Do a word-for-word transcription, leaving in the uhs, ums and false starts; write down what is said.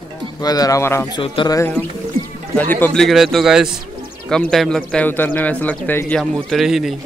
तो आराम आराम से उतर रहे हैं हम। ज़्यादा पब्लिक रहे तो गाइस कम टाइम लगता है उतरने में, ऐसा लगता है कि हम उतरे ही नहीं।